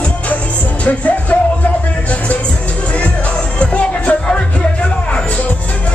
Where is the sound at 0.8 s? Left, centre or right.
Left.